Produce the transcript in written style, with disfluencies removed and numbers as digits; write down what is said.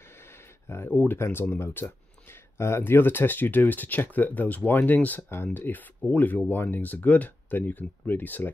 It all depends on the motor. And the other test you do is to check that those windings, and if all of your windings are good, then you can really select.